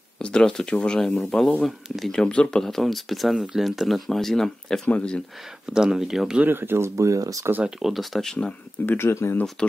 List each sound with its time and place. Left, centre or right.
0.2 s speech: centre
1.2 s speech: centre
4.8 s speech: left
5.7 s speech: centre
6.4 s speech: right
7.0 s speech: right
7.8 s speech: centre
8.8 s speech: left
9.6 s speech: centre